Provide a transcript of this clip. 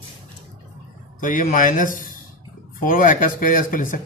तो ये -4y का स्क्वायर इसको लिख सकते।